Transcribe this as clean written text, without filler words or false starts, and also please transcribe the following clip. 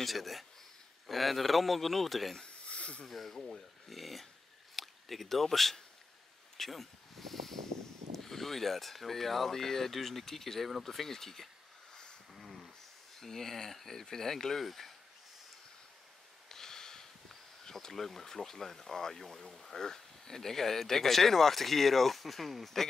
Zitten. Ja, de rommel genoeg erin. Ja, rommel, ja. Yeah. Dikke dobbers. Tjong. Hoe doe je dat? Wil je al die duizenden kiekers even op de vingers kieken? Ja, dat vindt Henk leuk. Is altijd leuk met gevlochten lijnen. Ah, jongen, jongen. Ik denk Ik word zenuwachtig hier, oh. Ik denk.